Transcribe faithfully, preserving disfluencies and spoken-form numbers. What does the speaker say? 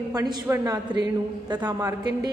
फणीश्वरनाथ रेणु तथा मार्कंडेय।